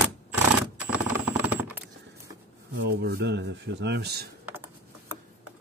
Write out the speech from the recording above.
I overdone it a few times.